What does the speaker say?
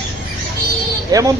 এমন।